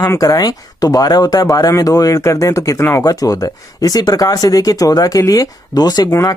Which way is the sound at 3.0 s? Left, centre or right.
Left.